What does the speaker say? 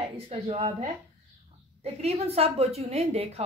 इसका जवाब है तकरीबन सब बच्चों ने देखा।